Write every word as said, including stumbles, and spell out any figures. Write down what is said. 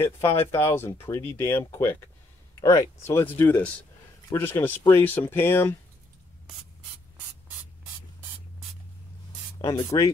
Hit five thousand pretty damn quick. All right, so let's do this. We're just gonna spray some P A M on the grate.